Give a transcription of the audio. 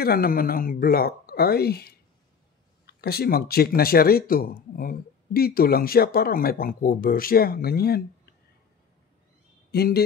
Naman ang black ay kasi mag-check na siya rito. Dito lang siya para may pang-cover siya, ganyan. Hindi.